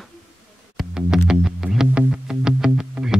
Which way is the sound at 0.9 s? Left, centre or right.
Centre.